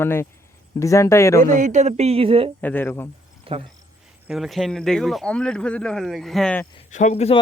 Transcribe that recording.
মানে ডিজাইনটাই এরকম। এইটা তো পেকে গেছে। এদের এরকম। এগুলো খেয়ে নিয়ে দেখবি। এগুলো অমলেট ভেজলে ভালো লাগে। হ্যাঁ, সব কিছু।